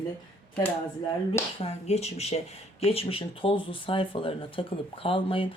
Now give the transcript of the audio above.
Teraziler, lütfen geçmişin tozlu sayfalarına takılıp kalmayın.